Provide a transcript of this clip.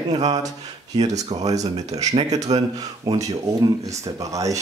Schneckenrad, hier das Gehäuse mit der Schnecke drin und hier oben ist der Bereich